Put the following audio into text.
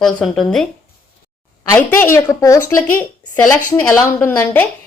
ఉంటుంది. అయితే ఈ యొక్క పోస్టులకి సెలక్షన్ ఎలా ఉంటుందంటే,